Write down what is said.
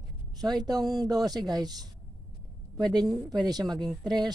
So itong 12 guys, pwede siya maging 3.